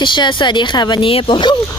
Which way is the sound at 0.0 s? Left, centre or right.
Left.